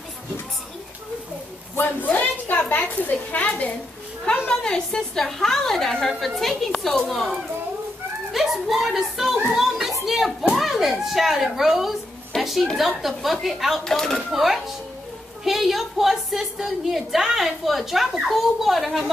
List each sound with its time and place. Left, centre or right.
1.8 s a sound: left
2.7 s a woman's voice: left
4.5 s a woman's voice: centre
9.5 s children playing: centre
10.0 s a sound: centre
10.5 s a woman's voice: centre
13.8 s a woman's voice: centre
14.3 s a woman's voice: centre